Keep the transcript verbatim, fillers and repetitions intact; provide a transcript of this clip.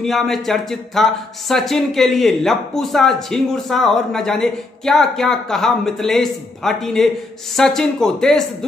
दुनिया में चर्चित था सचिन के लिए लप्पू सा, झींगुर सा और न जाने क्या क्या कहा मिथिलेश भाटी ने सचिन को। देश।